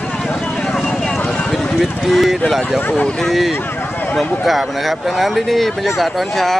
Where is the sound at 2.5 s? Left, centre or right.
Centre.